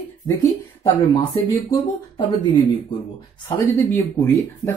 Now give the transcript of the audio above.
দেখি, তারপরে মাসে বিয়োগ করব, তারপরে দিনে বিয়োগ করব। সালে যদি বিয়োগ করি, দেখো।